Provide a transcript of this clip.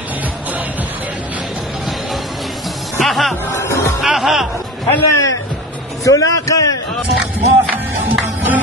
اها اها هلا سلاقه.